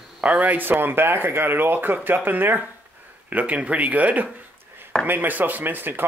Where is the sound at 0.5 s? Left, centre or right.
Right.